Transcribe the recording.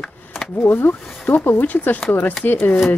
Воздух, то получится, что